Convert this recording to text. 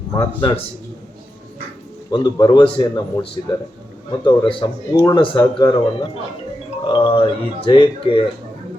ಮಾತನಾಡಿಸಿ ಒಂದು ಭರವಸೆಯನ್ನು ಮೂಡಿಸಿದ್ದಾರೆ ಮತ್ತು ಅವರ ಸಂಪೂರ್ಣ ಸಹಕಾರವನ್ನು ಈ ಜಯಕ್ಕೆ.